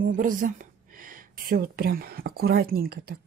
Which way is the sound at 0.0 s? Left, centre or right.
Right.